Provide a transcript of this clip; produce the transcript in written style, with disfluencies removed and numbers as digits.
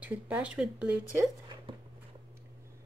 Toothbrush with Bluetooth.